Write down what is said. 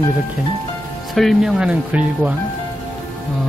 이렇게 설명하는 글과.